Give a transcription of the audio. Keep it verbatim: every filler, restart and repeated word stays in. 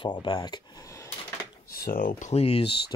Fall back. So please.